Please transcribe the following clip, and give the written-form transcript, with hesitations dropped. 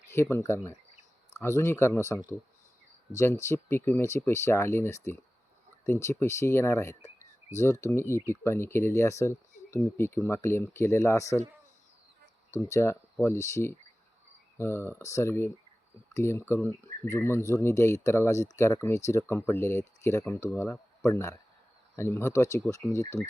हे पण कारण आहे. अजूनही कारणं सांगतो, ज्यांचे पीक विम्याचे पैसे आले नसतील त्यांचे पैसे येणार आहेत. जर तुम्ही ई पीक पाहणी केलेली असेल, तुम्ही पीक विमा क्लेम केलेला असेल, तुमच्या पॉलिसी सर्वे क्लेम करून जो मंजूर निधी आहे इतराला जितक्या रकमेची रक्कम पडलेली आहे तितकी रक्कम तुम्हाला पडणार आहे. आणि महत्त्वाची गोष्ट म्हणजे तुमचं.